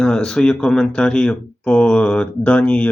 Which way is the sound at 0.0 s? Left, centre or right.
Centre.